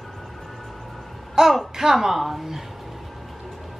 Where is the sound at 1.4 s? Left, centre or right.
Right.